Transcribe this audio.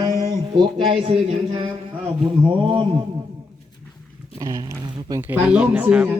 อกไก่ซื้อหยังครับ อ้าวบุญโฮม เพิ่งเคย ปลา ได้ยินนะครับ ล่มซื้อหยัง